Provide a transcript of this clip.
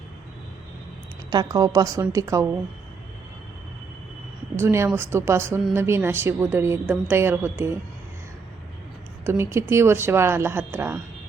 टाकाऊपासून टिकाऊ, जुन्या वस्तूपासून नवीन अशी गोधडी एकदम तयार होते. तुम्ही किती वर्ष बाळाला हातरा.